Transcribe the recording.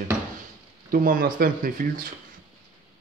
Tu mam następny filtr.